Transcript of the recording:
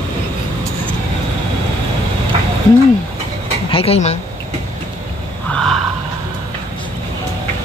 嗯，还可以吗？啊。